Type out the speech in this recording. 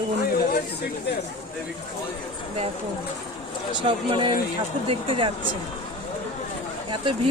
বন্ধুরা দেখো সব মানে ঠাকুর দেখতে যাচ্ছে, এত ভিড়।